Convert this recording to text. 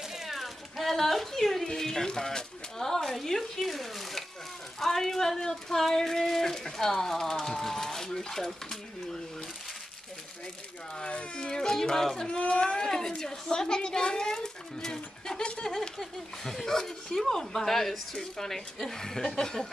Hello, cutie. Oh, are you cute? Are you a little pirate? Oh, you're so cute. Thank you guys. You want some more? She won't bite. That is too funny.